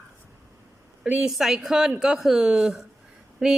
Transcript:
รีไซเคิลก็คือ